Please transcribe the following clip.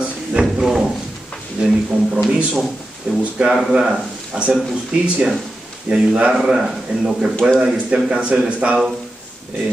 Dentro de mi compromiso de buscar hacer justicia y ayudar en lo que pueda y esté al alcance del Estado.